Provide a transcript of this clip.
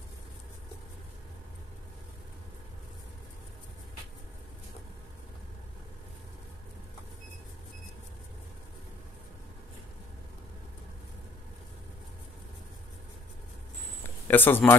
Essas máquinas.